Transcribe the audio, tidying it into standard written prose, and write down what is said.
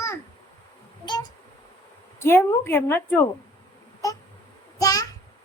કેમ હું કેમ નથી જોવું?